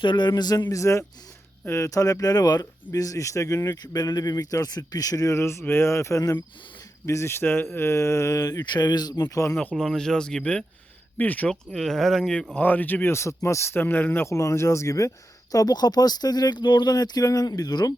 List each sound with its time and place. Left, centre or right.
0.2 s speech: left
0.7 s speech: left
5.3 s speech: left
9.3 s speech: left
9.7 s speech: centre
11.2 s speech: left
11.4 s speech: centre
12.5 s speech: left
13.1 s speech: left
14.3 s speech: left
15.5 s speech: left